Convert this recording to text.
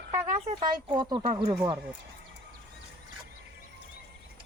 একটা গাছে তাই কতটা করে বরবটি।